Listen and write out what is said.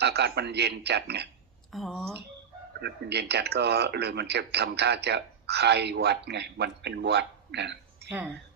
อากาศมันเย็นจัดไง อ๋อ อากาศมันเย็นจัดก็เลยมันจะทำท่าจะไข้หวัดไงมันเป็นหวัดนะ ค่ะ